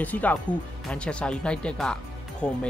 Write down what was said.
စီကအခု Manchester United ကခေါ်မယ်။